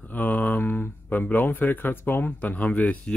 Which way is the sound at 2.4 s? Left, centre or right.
Left.